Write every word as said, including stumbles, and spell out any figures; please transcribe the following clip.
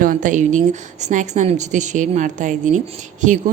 ಅಂತ ಈವ್ನಿಂಗ್ ಸ್ನ್ಯಾಕ್ಸ್ನ ನಿಮ್ಮ ಜೊತೆ ಶೇರ್ ಮಾಡ್ತಾ ಇದ್ದೀನಿ. ಹೀಗೂ.